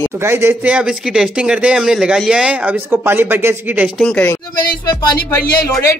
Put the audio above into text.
तो गाइस देखते हैं अब इसकी टेस्टिंग करते हैं। हमने लगा लिया है, अब इसको पानी भर के इसकी टेस्टिंग करेंगे। तो मैंने इसमें पानी भर लिया है लोडेड।